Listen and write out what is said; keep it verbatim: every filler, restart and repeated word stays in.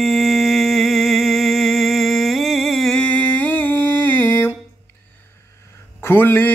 खुली।